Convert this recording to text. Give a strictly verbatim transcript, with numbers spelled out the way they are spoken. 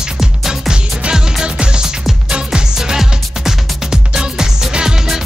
Don't beat around the bush. Don't mess around. Don't mess around.